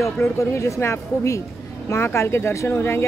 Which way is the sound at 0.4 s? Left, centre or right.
Left.